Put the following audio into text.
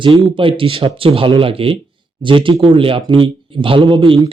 যে উপায়টি সবচেয়ে ভালো লাগে, যেটি করলে আপনি ভালোভাবে।